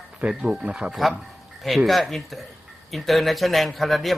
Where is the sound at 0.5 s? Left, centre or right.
Centre.